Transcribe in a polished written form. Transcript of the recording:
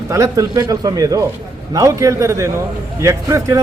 ತಲೆ ತಲುಪಬೇಕಲ್ಲ ಸ್ವಾಮಿ ಅದು. ನಾವು ಕೇಳ್ತಾ ಇರೋದೇನು, ಎಕ್ಸ್ಪ್ರೆಸ್.